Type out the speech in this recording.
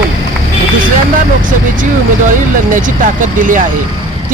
दुसऱ्यांदा लोकसभेची उमेदवारी लढण्याची ताकद दिली आहे.